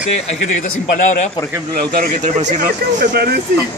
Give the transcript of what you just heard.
Hay gente que está sin palabras, por ejemplo, Lautaro, ¿qué tenés para decirnos? Me parece.